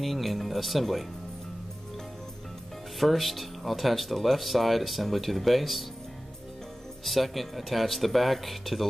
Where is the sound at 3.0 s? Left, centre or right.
Centre.